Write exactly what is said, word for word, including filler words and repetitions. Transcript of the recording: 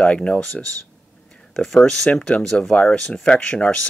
Diagnosis. The first symptoms of virus infection are